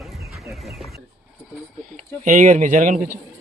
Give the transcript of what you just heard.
ఏ గారు మీరు జరగండి కొంచెం.